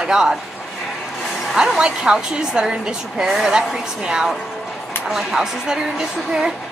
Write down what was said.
My God. I don't like couches that are in disrepair. That creeps me out. I don't like houses that are in disrepair.